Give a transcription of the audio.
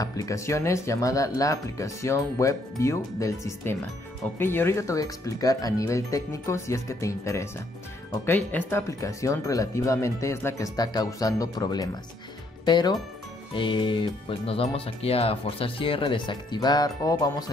Aplicaciones llamada la aplicación WebView del sistema. Ok, y ahorita te voy a explicar a nivel técnico si es que te interesa. Ok, esta aplicación relativamente es la que está causando problemas, pero pues nos vamos aquí a forzar cierre, desactivar, o vamos a